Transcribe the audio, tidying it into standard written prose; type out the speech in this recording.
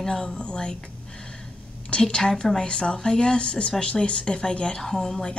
Of like take time for myself, I guess, especially if I get home like